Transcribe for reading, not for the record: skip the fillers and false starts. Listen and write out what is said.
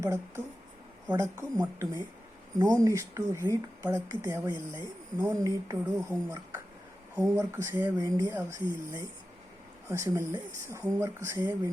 வடக்கு மட்டுமே. No need to read, படிக்க தேவையில்லை. No need to do homework, homework செய்ய வேண்டிய அவசியமில்லை. ஹோம்ஒர்க் செய்ய.